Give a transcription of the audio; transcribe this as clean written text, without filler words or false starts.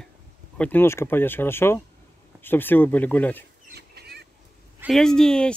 Хоть немножко поешь, хорошо? Чтоб силы были гулять. Я здесь.